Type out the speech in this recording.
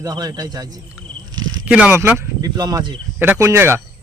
হয়, এটাই চাইছি। কি নাম আপনার? বিপ্লব মাঝি। এটা কোন জায়গা?